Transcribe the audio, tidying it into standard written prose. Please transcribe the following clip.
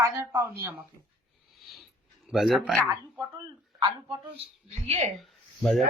বাজার পাওনি আমাকে। বাজার পাইনি। আলু পটল দিয়ে বাজার।